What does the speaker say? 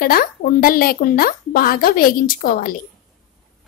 ఉండలు లేకుండా బాగా వేగించుకోవాలి.